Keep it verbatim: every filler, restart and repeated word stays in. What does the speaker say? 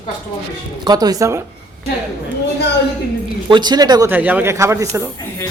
কত হয়েছে আমার? ওই ছেলেটা কোথায় যে আমাকে খাবার দিচ্ছিল?